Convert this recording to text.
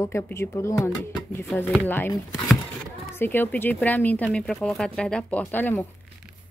Que eu pedi pro Luander de fazer slime. Esse aqui eu pedi pra mim também, pra colocar atrás da porta. Olha, amor.